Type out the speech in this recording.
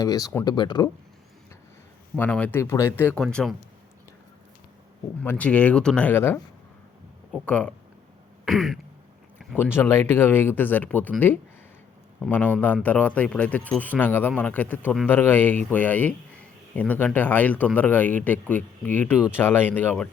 వేసుకుంటే బెటరు. మనమైతే ఇప్పుడైతే కొంచెం మంచిగా ఏగుతున్నాయి కదా, ఒక కొంచెం లైట్గా వేగితే సరిపోతుంది. మనం దాని తర్వాత ఇప్పుడైతే చూస్తున్నాం కదా, మనకైతే తొందరగా ఏగిపోయాయి. ఎందుకంటే ఆయిల్ తొందరగా హీటు చాలా అయింది కాబట్టి.